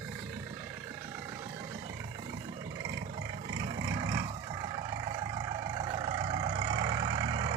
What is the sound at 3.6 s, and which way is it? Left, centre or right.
Vehicle, centre.